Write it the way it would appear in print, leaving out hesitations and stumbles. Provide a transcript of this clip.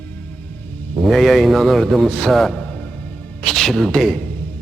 Nəyə inanırdımsa kiçildi.